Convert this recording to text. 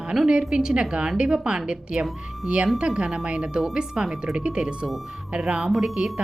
తాను నేర్పించిన గాండీవ పాండిత్యం ఎంత ఘనమైనదో విశ్వామిత్రుడికి తెలుసు. రాముడికి.